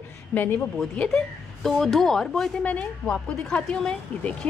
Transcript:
मैंने वो बो दिए थे। तो दो और बोए थे मैंने, वो आपको दिखाती हूँ मैं। ये देखिए।